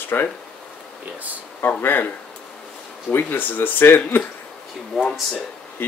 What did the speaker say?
Right? Yes. Oh man. Weakness is a sin. He wants it.